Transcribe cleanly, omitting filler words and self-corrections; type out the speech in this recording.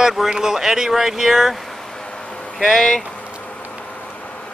We're in a little eddy right here. Okay.